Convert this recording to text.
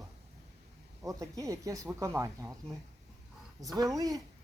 Отаке якесь виконання. От ми звели.